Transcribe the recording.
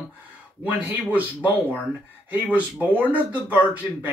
When he was born of the Virgin.